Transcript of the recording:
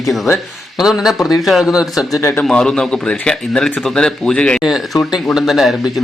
അതുകൊണ്ട് തന്നെ പ്രതീക്ഷ നൽകുന്ന ഒരു സബ്ജക്റ്റായിട്ട് മാറും നമുക്ക് പ്രതീക്ഷിക്കാം. ഇന്നലെ ചിത്രത്തിന്റെ പൂജ കഴിഞ്ഞ് ഷൂട്ടിംഗ് ഉടൻ തന്നെ ആരംഭിക്കുന്നു.